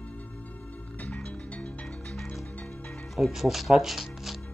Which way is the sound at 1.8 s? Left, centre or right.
Centre.